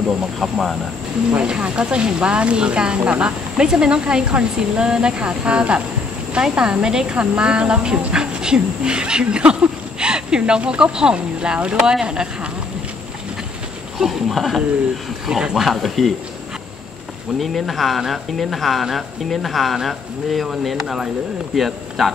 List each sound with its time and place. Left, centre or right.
0.4 s speech: centre
1.4 s speech: centre
13.9 s speech: centre
17.4 s speech: centre